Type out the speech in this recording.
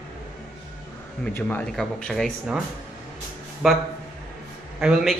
Medyo maalikabok siya guys, no? But I will make